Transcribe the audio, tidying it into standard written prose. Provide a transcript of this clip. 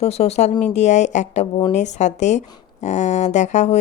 তো সোশ্যাল মিডিয়ায় একটা বোনের সাথে দেখা হয়ে।